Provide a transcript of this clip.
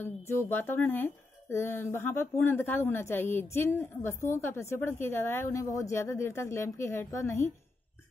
जो वातावरण है वहाँ पर पूर्ण अंधकार होना चाहिए। जिन वस्तुओं का प्रक्षेपण किया जा रहा है उन्हें बहुत ज़्यादा देर तक लैंप के हेड पर नहीं।